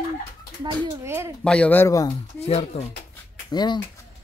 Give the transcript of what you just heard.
Va a llover. Va a llover, va, cierto. Miren.